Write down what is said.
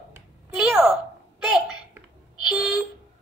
6 6 7。